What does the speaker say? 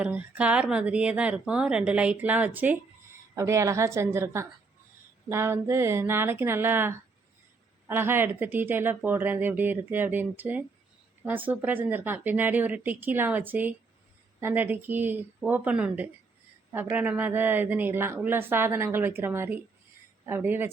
பாருங்க, கார் மாதிரியே தான் இருக்கும். ரெண்டு லைட்லாம் வச்சு அப்படியே அழகாக செஞ்சுருக்கான். நான் வந்து நாளைக்கு நல்லா அழகாக எடுத்து டீட்டெயிலாக போடுறேன், அது எப்படி இருக்குது அப்படின்ட்டு. அவன் சூப்பராக செஞ்சுருக்கான். பின்னாடி ஒரு டிக்கிலாம் வச்சு அந்த டிக்கி ஓப்பன் உண்டு. அப்புறம் நம்ம அதை இது பண்ணிடலாம், உள்ள சாதனங்கள் வைக்கிற மாதிரி அப்படியே வச்சு.